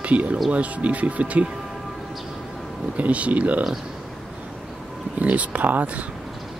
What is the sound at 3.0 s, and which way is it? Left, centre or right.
Speech, right.